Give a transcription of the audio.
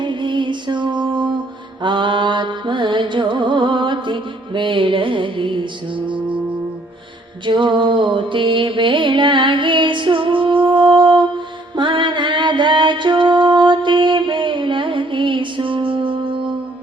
ಬೆಳಗಿಸು, ಆತ್ಮಜ್ಯೋತಿ ಬೆಳಗಿಸು, ಜ್ಯೋತಿ ಬೆಳಗಿಸು, ಮನದ ಜ್ಯೋತಿ ಬೆಳಗಿಸು.